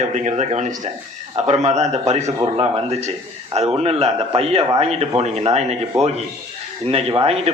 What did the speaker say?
அப்படிங்கிறத கவனிச்சிட்டேன். அப்புறமா தான் இந்த பரிசு பொருள்லாம் வந்துச்சு. அது ஒன்றும் இல்லை, அந்த பையை வாங்கிட்டு போனீங்கன்னா இன்னைக்கு போகி, இன்னைக்கு வாங்கிட்டு.